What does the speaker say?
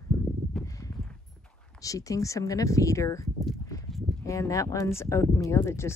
She thinks I'm gonna feed her. And that one's oatmeal that just